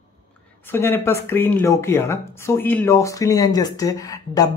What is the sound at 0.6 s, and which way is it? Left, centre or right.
Speech, centre.